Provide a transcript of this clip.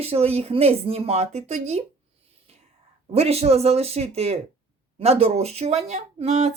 Вирішила їх не знімати тоді. Вирішила залишити на дорощування на